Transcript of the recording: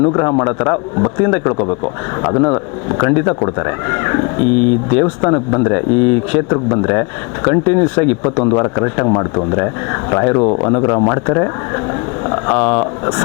ಅನುಗ್ರಹ ಮಾಡೋ ಥರ ಭಕ್ತಿಯಿಂದ ಕೇಳ್ಕೋಬೇಕು. ಅದನ್ನು ಖಂಡಿತ ಕೊಡ್ತಾರೆ. ಈ ದೇವಸ್ಥಾನಕ್ಕೆ ಬಂದರೆ, ಈ ಕ್ಷೇತ್ರಕ್ಕೆ ಬಂದರೆ, ಕಂಟಿನ್ಯೂಸ್ ಆಗಿ 21 ವಾರ ಕರೆಕ್ಟಾಗಿ ಮಾಡ್ತು ಅಂದರೆ ರಾಯರು ಅನುಗ್ರಹ ಮಾಡ್ತಾರೆ.